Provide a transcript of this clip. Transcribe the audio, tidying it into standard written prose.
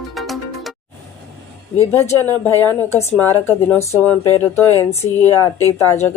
విభజన భయానక స్మారక దినోత్సవం పేరుతో ఎన్సీఈఆర్టీ తాజాగా.